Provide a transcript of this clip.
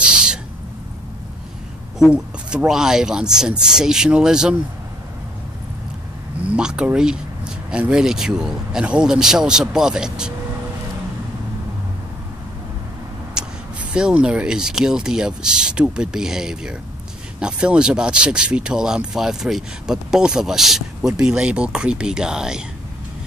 Who thrive on sensationalism, mockery, and ridicule, and hold themselves above it. Filner is guilty of stupid behavior. Now, Phil is about 6 feet tall, I'm 5'3", but both of us would be labeled creepy guy.